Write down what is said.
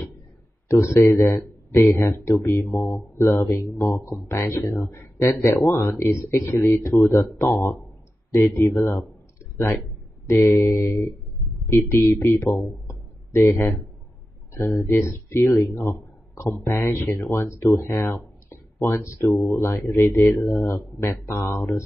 To say that they have to be more loving, more compassionate. Then that one is actually through the thought they develop, like they pity people, they have this feeling of compassion, wants to help, wants to like radiate love, metta, those.